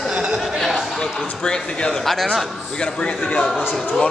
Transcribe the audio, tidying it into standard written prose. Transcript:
Look, let's bring it together. I don't know. We got to bring it together. Listen, it's one.